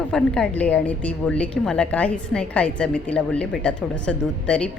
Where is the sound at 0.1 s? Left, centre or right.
Centre.